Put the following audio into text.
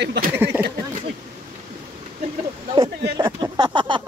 Yung battery.